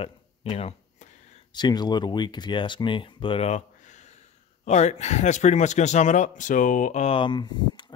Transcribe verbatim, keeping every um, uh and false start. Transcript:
You know, seems a little weak if you ask me. But uh, all right, that's pretty much gonna sum it up. So um,